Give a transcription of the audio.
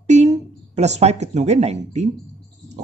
15 plus 5 कितने हो गए? 19।